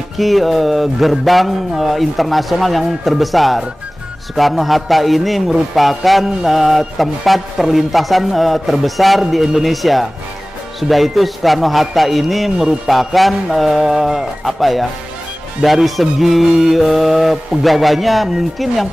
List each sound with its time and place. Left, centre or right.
0.2 s music: centre